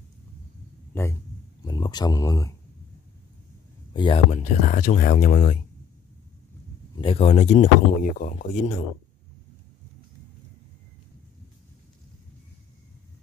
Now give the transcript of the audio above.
Đây, mình móc xong rồi mọi người. Bây giờ mình sẽ thả xuống hào nha mọi người. Để coi nó dính được không bao nhiêu con, có dính không.